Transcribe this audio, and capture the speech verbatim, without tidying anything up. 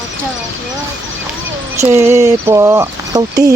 Chế bỏ đầu tiên.